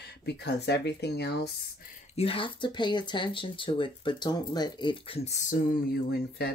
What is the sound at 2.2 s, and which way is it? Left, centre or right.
Speech, left.